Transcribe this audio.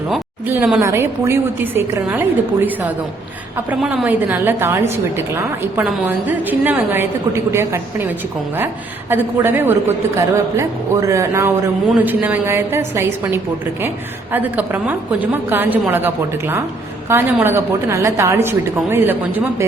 இதில் நம்ம நிறைய புளி ஊற்றி சேர்க்கறனால இது புளி சாதம். அப்புறமா நம்ம இது நல்லா தாளித்து விட்டுக்கலாம். இப்போ நம்ம வந்து சின்ன வெங்காயத்தை குட்டி குட்டியாக கட் பண்ணி வச்சுக்கோங்க. அது கூடவே ஒரு கொத்து கருவேப்பிலை, நான் ஒரு 3 சின்ன வெங்காயத்தை ஸ்லைஸ் பண்ணி போட்டிருக்கேன். அதுக்கப்புறமா கொஞ்சமாக காஞ்ச மிளகா போட்டுக்கலாம். காஞ்ச மிளகா போட்டு நல்லா தாளித்து விட்டுக்கோங்க. இதில் கொஞ்சமாக